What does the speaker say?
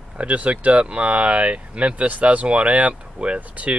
I just hooked up my Memphis 1000 watt amp with 2